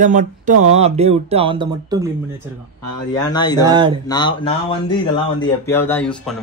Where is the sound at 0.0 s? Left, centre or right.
Right.